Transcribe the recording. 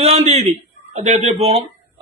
20-ാം തീയതി അദ്ദേഹത്തിന് പോകണം.